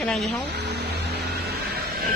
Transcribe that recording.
Cái này gì không?